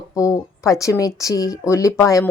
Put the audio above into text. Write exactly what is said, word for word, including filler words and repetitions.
పప్పు, పచ్చిమిర్చి, ఉల్లిపాయ.